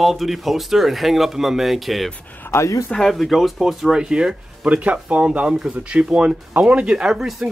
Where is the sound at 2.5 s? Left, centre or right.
Left.